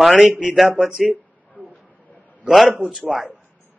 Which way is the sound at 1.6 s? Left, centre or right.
Right.